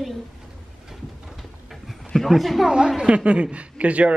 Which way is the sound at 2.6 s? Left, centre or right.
Centre.